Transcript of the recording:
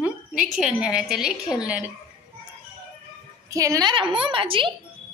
लई खेळणार आहे ते, लई खेळणार, खेळणार अम्मू माझी.